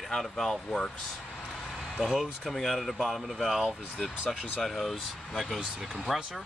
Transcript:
How the valve works. The hose coming out of the bottom of the valve is the suction side hose that goes to the compressor.